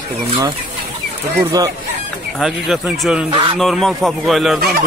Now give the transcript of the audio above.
Bunlar. Burada həqiqətən göründüyü normal papuqaylardan.